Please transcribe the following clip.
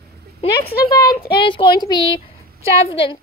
Next event is going to be Javelin.